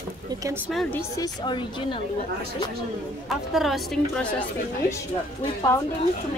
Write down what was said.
You can smell this is original luwak coffee. After roasting process finish, we pounding to